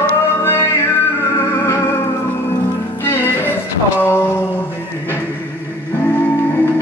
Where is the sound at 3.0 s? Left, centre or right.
Left.